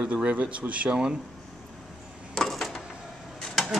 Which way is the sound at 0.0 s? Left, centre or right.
Right.